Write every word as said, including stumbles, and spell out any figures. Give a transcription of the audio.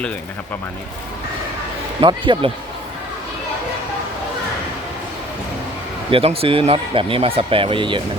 เลยนะครับ ประมาณนี้ น็อตเพียบเลย เดี๋ยวต้องซื้อน็อตแบบนี้มา spare ไว้เยอะๆนะ